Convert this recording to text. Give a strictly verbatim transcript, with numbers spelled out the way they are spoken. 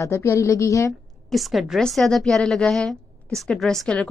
ज़्यादा प्यारी लगी है, किसका ड्रेस ज़्यादा प्यारा लगा है, किसका ड्रेस कलर।